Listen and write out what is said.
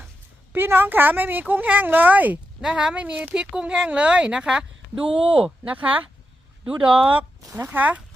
พี่น้องขาไม่มีกุ้งแห้งเลยนะคะ ไม่มีพริกกุ้งแห้งเลยนะคะ ดูนะคะ ดูดอกนะคะ